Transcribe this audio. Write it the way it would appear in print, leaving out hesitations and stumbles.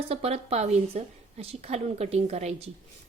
असं परत 1.25 इंच अशी खालून कटिंग करायची.